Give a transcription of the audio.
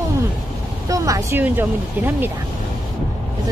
좀 아쉬운 점은 있긴 합니다. 그래서